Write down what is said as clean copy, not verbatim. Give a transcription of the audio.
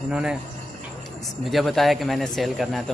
इन्होंने मुझे बताया कि मैंने सेल करना है, तो।